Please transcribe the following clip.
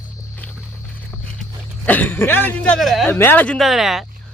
மேலே சிந்தாதல. மேலே சிந்தாதல.